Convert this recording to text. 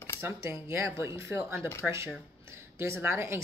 Something, yeah, but you feel under pressure. There's a lot of